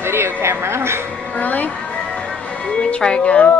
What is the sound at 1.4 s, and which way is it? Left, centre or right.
Speech, left.